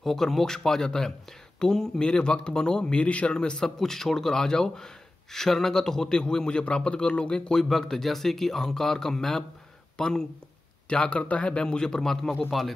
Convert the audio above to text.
होकर मोक्ष पा जाता है। तुम मेरे भक्त बनो, मेरी शरण में सब कुछ छोड़कर आ जाओ, शरणागत होते हुए मुझे प्राप्त कर लोगे। कोई भक्त जैसे कि अहंकार का मैंपन त्याग करता है, वह मुझे परमात्मा को पा लेता।